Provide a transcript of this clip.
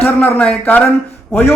ठरणार नाही, कारण.